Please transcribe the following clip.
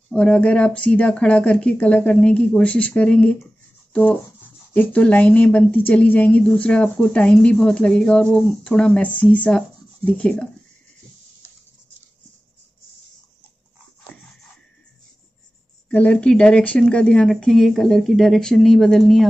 और अगर आप सीधा खड़ा करके कलर करने की कोशिश करेंगे तो एक तो लाइनें बनती चली जाएंगी, दूसरा आपको टाइम भी बहुत लगेगा और वो थोड़ा मैसी सा दिखेगा। कलर की डायरेक्शन का ध्यान रखेंगे, कलर की डायरेक्शन नहीं बदलनी है।